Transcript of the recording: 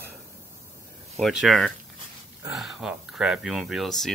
Which are, oh crap, you won't be able to see